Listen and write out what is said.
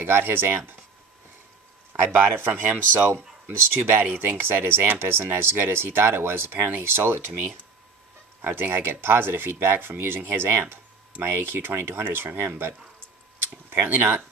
I got his amp. I bought it from him, so it's too bad he thinks that his amp isn't as good as he thought it was. Apparently he sold it to me. I would think I get positive feedback from using his amp. My AQ2200 is from him, but apparently not.